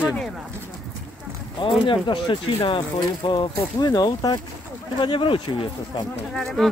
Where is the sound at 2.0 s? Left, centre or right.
Left.